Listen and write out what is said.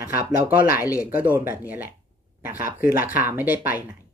นะครับ แล้วก็หลายเหรียญก็โดนแบบนี้แหละ นะครับ คือราคาไม่ได้ไปไหน